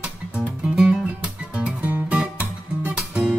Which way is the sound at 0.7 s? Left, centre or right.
Right.